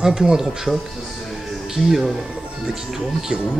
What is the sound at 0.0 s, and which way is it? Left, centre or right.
Speech, centre.